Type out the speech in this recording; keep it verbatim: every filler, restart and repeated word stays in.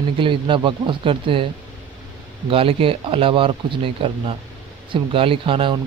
के लिए इतना बकवास करते हैं, गाली के अलावा और कुछ नहीं करना, सिर्फ गाली खाना। उन।